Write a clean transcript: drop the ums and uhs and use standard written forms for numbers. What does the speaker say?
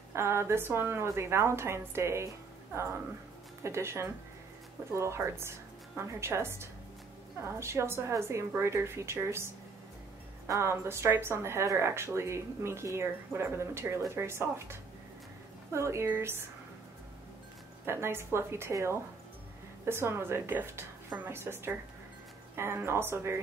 This one was a Valentine's Day edition with little hearts on her chest. She also has the embroidered features. The stripes on the head are actually minky or whatever the material is, very soft. Little ears, that nice fluffy tail. This one was a gift from my sister and also very